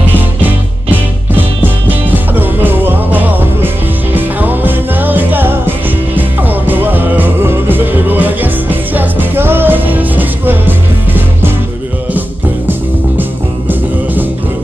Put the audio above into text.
I don't know why my heart bleeds. I only know it does. I wonder why I love you, baby. Well, I guess it's just because you're so square. Baby, I don't care. Baby, I don't care.